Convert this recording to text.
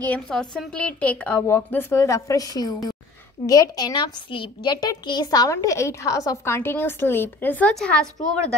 Games or simply take a walk. This will refresh you. Get enough sleep. Get at least 7 to 8 hours of continuous sleep. Research has proved